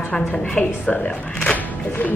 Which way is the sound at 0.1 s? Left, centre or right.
Centre.